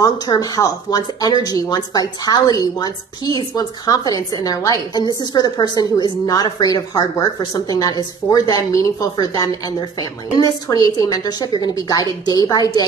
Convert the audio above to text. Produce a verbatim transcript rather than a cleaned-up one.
Long-term health, wants energy, wants vitality, wants peace, wants confidence in their life. And this is for the person who is not afraid of hard work for something that is for them, meaningful for them and their family. In this twenty-eight day mentorship, you're gonna be guided day by day.